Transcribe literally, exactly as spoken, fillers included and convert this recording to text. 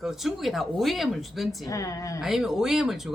그 중국에 다 오이엠을 주든지 예, 예. 아니면 오이엠을 주고.